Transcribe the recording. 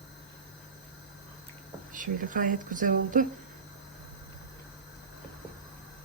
Şöyle gayet güzel oldu.